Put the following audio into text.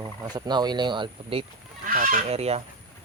As of now, ilan yung update sa ating area.